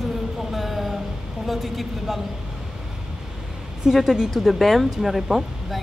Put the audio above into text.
Pour l'autre équipe, le ballon. Si je te dis tudo bem, tu me réponds?